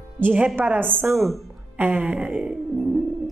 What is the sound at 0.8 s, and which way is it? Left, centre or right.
A woman's voice, right.